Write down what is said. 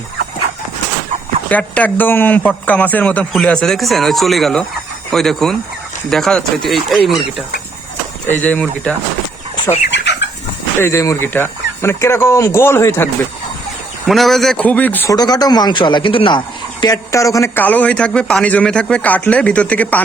পেটটা একদম পটকা মাছের মতন ফুলে আছে, দেখেছেন? ওই চলে গেল, ওই দেখুন দেখা যাচ্ছে এই মুরগিটা, এই যে মুরগিটা সব, এই যে মুরগিটা মানে কিরকম গোল হয়ে থাকবে, মনে হবে যে খুবই ছোটোখাটো মাংসওয়ালা, কিন্তু না, পেটটার ওখানে কালো হয়ে থাকবে, পানি জমে থাকবে, কাটলে ভিতর থেকে পানি।